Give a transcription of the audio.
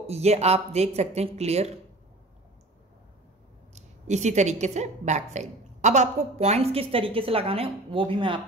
ये आप देख सकते हैं क्लियर। इसी तरीके से बैक साइड। अब आपको पॉइंट्स किस तरीके से लगाने हैं वो भी मैं आपको।